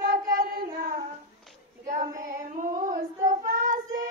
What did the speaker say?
करना, गमे मुस्तफ़ा से।